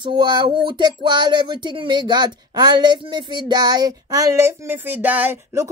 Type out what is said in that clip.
Who take all everything me got and left me fi die, and left me fi die. Look.